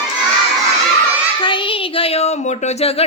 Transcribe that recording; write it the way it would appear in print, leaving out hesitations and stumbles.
થઈ ગયો મોટો ઝઘડો.